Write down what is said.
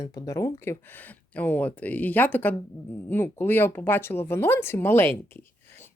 Подарунків. От. І я така, ну, коли я побачила в анонсі маленький,